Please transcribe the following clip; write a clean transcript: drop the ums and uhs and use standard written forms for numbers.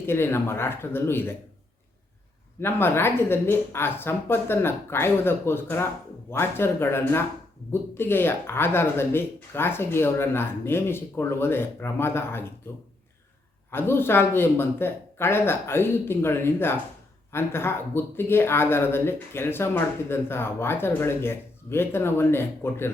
ರೀತಿಯಲ್ಲಿ ನಮ್ಮ ರಾಷ್ಟ್ರದಲ್ಲೂ ಇದೆ. ನಮ್ಮ ರಾಜ್ಯದಲ್ಲಿ ಆ ಸಂಪತ್ತನ್ನು ಕಾಯುವುದಕ್ಕೋಸ್ಕರ ವಾಚರ್ಗಳನ್ನು ಗುತ್ತಿಗೆಯ ಆಧಾರದಲ್ಲಿ ಖಾಸಗಿಯವರನ್ನು ನೇಮಿಸಿಕೊಳ್ಳುವುದೇ ಪ್ರಮಾದ ಆಗಿತ್ತು. ಅದು ಸಾಲದು ಎಂಬಂತೆ ಕಳೆದ 5 ತಿಂಗಳಿನಿಂದ ಅಂತಹ ಗುತ್ತಿಗೆ ಆಧಾರದಲ್ಲಿ ಕೆಲಸ ಮಾಡುತ್ತಿದ್ದಂತಹ ವಾಚರ್ಗಳಿಗೆ ವೇತನವನ್ನೇ ಕೊಟ್ಟಿರಲಿಲ್ಲ.